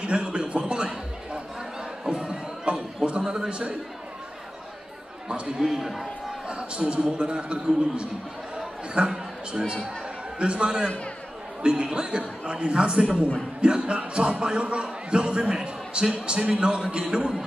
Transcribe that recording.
Het hele beeld voor hem alleen. Oh, moest dan naar de wc? Maar niet liegen. Stond ze gewoon daar achter de coulissen. Ja, zo is het. Dus maar, dit ging lekker. Dat ging hartstikke mooi. Ja. Ja, valt mij ook al wel weer met. Zullen we het nog een keer doen?